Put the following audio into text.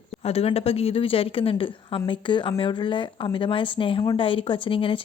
അത് കണ്ടപ്പോൾ ഗീതു വിചാരിക്കുന്നുണ്ട്, അമ്മയ്ക്ക് അമ്മയോടുള്ള അമിതമായ സ്നേഹം കൊണ്ടായിരിക്കും അച്ഛനിങ്ങനെ.